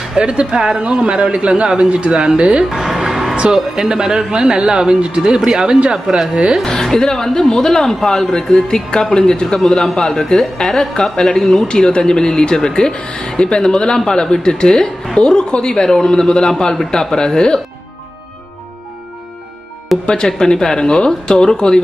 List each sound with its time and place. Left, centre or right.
0.2 s a man's voice: right
0.6 s speech: right
0.8 s a man's voice: right
2.7 s music: centre
3.5 s a man's voice: centre
6.6 s speech: centre
11.6 s speech: left
12.0 s speech: left
12.9 s speech: left
20.1 s speech: left